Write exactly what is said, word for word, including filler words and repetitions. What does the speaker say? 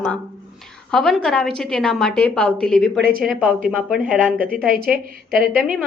હવન કરાવે છે તેના માટે પાવતી લેવી પડે છે અને પાવતીમાં પણ હેરાનગતિ થાય છે, ત્યારે તેમની.